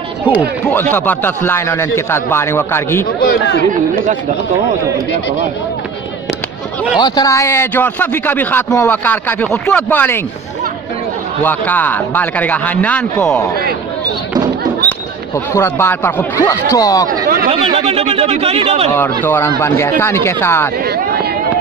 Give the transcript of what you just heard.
खूब बहुत जबरदस्त लाइन और लेंथ के साथ बॉलिंग वकार की। और एज और सफी का भी खात्मा। वकार काफी खूबसूरत बॉलिंग। वकार बॉल करेगा हन्नान को। खूबसूरत बॉल पर खूबसूरत स्ट्रोक और 2 रन बन गए आसानी के साथ।